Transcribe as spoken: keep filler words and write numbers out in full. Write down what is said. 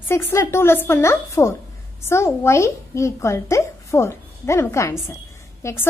சிக்ஸில் two less பண்ணால் four. So y equal to four. இதான் நமக்கு ஆன்சர். எக்ஸ்.